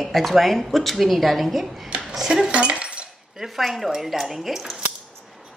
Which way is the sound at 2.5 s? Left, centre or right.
Right.